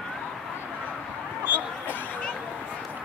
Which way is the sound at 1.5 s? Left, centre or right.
Left.